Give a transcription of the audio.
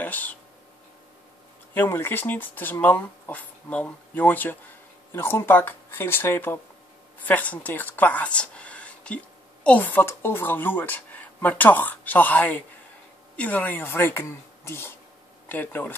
Heel moeilijk is het niet. Het is een man, of man, jongetje, in een groen pak, gele streep op, vechten tegen het kwaad, die wat overal loert. Maar toch zal hij iedereen wreken die dit nodig.